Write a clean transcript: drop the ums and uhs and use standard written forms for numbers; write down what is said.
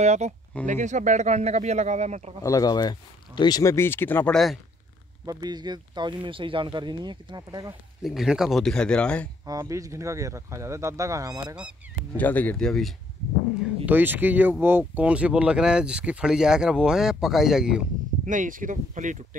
या तो, लेकिन इसका बेड काटने का भी अलग आवा है मटर का। अलग आवा है। तो इसमें बीज कितना पड़ा है? बस बीज के ताऊ जी में सही जानकारी नहीं है कितना पड़ेगा। घिन का बहुत दिखाई दे रहा है। हाँ, बीज घिन का घेर रखा जाता है, दादा का है हमारे का। ज़्यादा गिर दिया बीज। तो इसकी ये वो कौन सी बोल लग रहा है जिसकी फली जाया कर वो है या पकाई जाएगी वो? नहीं, इसकी तो फली टूटेगी।